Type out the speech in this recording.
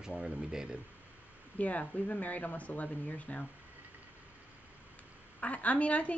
Longer than we dated. Yeah, we've been married almost 11 years now. I mean, I think.